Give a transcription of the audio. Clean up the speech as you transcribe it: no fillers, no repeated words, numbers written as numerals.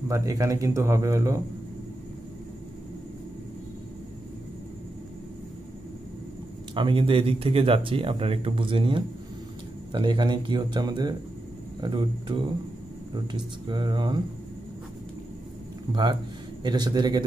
But এখানে কিন্তু হবে হলো, আমি কিন্তু এদিক থেকে যাচ্ছি, আপনারা একটু বুঝে নিয়ে। তাহলে এখানে কি হচ্ছে আমাদের root two root square one ভাগ, এটার সাথে এটা কেটে।